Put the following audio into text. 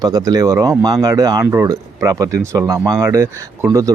பக்கத்துலேயே வரும். Mangadu on road ப்ராப்பர்ட்டின்னு சொல்லலாம். மாங்காடு குன்றத்தூர்.